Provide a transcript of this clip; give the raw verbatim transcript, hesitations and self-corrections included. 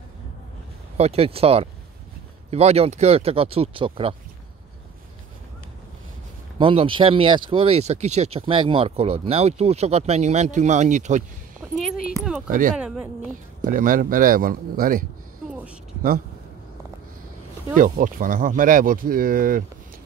Hogy, hogy szar. Vagyont költök a cuccokra. Mondom, semmi eszköz, a kicsit csak megmarkolod. Nehogy túl sokat menjünk, mentünk már annyit, hogy... Nézd, így nem akar Várjál. Belemenni. Várj, mert, mert el van, várj. Most. Na? Jó? Jó, ott van, aha, mert el volt ö,